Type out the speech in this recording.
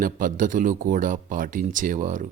పద్ధతులు కూడా పాటించేవారు.